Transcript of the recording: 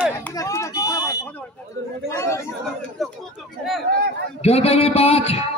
Jalpaiguri 5।